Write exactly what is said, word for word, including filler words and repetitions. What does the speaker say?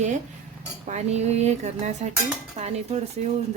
पाणी हे करण्यासाठी पाणी थोडंसं येऊन.